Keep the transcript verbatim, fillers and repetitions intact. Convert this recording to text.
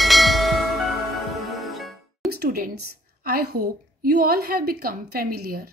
Students, I hope you all have become familiar.